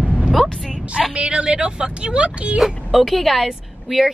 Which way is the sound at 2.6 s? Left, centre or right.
Centre.